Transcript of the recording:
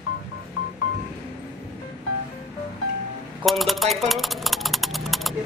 Condo type ano?